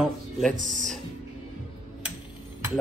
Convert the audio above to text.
Let's